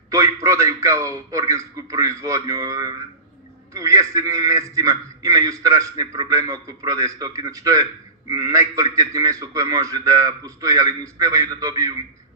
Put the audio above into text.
To i prodaju kao organsku proizvodnju. U jesenjim mesecima imaju strašne probleme oko prodaje stoke. Znači, to je najkvalitetnije meso koje može da postoji, ali ne uspevaju da dobiju.